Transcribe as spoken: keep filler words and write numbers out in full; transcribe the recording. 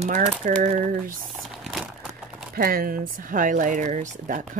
Markers, pens, highlighters, that kind.